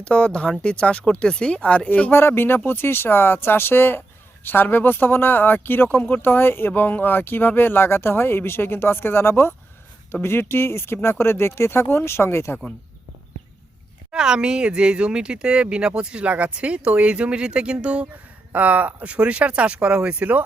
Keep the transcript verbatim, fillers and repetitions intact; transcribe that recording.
তো ধানটি চাষ করতেছি। আর এই ভাড়া বিনা পঁচিশ চাষে সার ব্যবস্থাপনা কীরকম করতে হয় এবং কিভাবে লাগাতে হয় এই বিষয়ে কিন্তু আজকে জানাবো। তো ভিডিওটি স্কিপ না করে দেখতেই থাকুন, সঙ্গেই থাকুন। আমি যে জমিটিতে বিনা পঁচিশ লাগাচ্ছি, তো এই জমিটিতে কিন্তু সরিষার চাষ করা হয়েছিল।